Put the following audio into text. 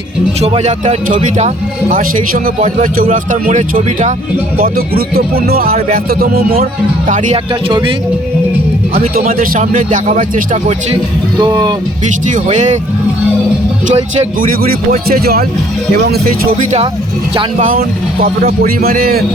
শোভাযাত্রার ছবিটা আর সেই সঙ্গে বজবজ চৌরাস্তার মোড়ের ছবিটা কত গুরুত্বপূর্ণ আর ব্যস্ততম মোড়, তারই একটা ছবি আমি তোমাদের সামনে দেখাবার চেষ্টা করছি। তো বৃষ্টি হয়ে চলছে, গুড়ি গুড়ি পড়ছে জল এবং সেই ছবিটা যানবাহন কতটা পরিমাণে।